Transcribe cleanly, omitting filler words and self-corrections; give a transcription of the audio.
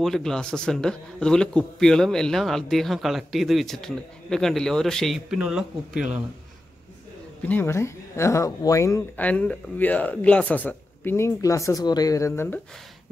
Glasses ഉണ്ട്. അതുപോലെ കുപ്പികളും എല്ലാം അദ്ദേഹം കളക്ട് ചെയ്ത് വെച്ചിട്ടുണ്ട്. ഇവിടെ കണ്ടില്ലേ, ഓരോ ഷേപ്പിനുള്ള കുപ്പികളാണ്. പിന്നെ ഇവിടെ wine and glasses, പിന്നെയും ഗ്ലാസസ് കുറേ വരുന്നുണ്ട്.